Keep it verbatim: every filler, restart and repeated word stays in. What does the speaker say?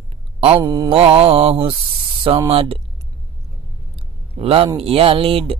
Allahus samad. Lam yalid.